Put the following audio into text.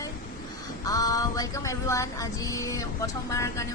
Welcome everyone. আজি প্ৰথমবাৰৰ কাৰণে।